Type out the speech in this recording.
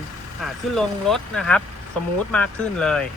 ขึ้นลงรถนะครับ smooth มากขึ้นเลย